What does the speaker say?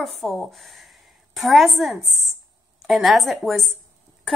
Powerful presence. And as it was